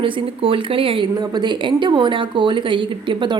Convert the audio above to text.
മോനൂസിന്റെ കോൽക്കളിയായിരുന്നു. അപ്പോൾ എന്റെ മോൻ ആ കോല് കൈ കിട്ടിയപ്പോൾ.